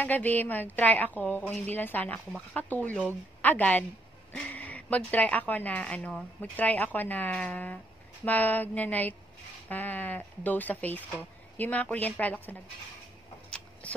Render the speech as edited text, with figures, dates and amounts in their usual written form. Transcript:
Gabi, mag-try ako, kung hindi lang sana ako makakatulog agad, mag-try ako na magna-night dose sa face ko. Yung mga Korean products na.